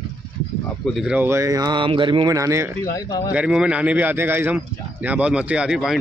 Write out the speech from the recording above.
आपको दिख रहा होगा यहाँ हम गर्मियों में नहाने भी आते हैं गाइस। हम यहाँ बहुत मस्ती आती है, पानी।